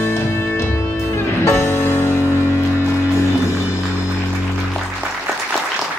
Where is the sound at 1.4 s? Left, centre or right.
Left.